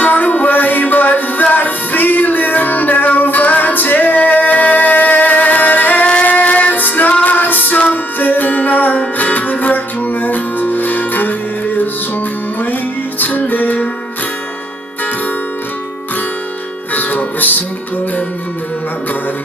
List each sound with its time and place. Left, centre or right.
0.0 s music: left
13.2 s music: left
16.9 s music: left